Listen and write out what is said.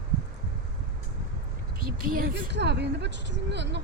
Піпець. Він плаває, я не бачу, чи він.